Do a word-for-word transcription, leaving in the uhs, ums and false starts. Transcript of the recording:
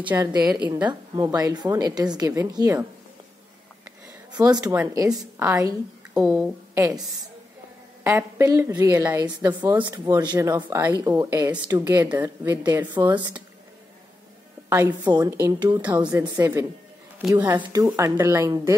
Which are there in the mobile phone. It is given here. First one is i O S. Apple realized the first version of i O S together with their first iPhone in two thousand seven. You have to underline this.